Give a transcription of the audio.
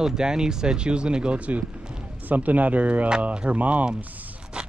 Danny said she was gonna go to something at her mom's.